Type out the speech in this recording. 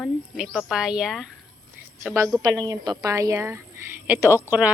May papaya. So, bago pa lang yung papaya. Ito okra.